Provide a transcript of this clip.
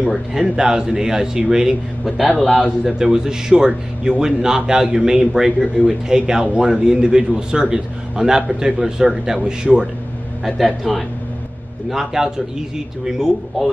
Or 10,000 AIC rating. What that allows is if there was a short, you wouldn't knock out your main breaker. It would take out one of the individual circuits on that particular circuit that was shorted at that time. The knockouts are easy to remove. All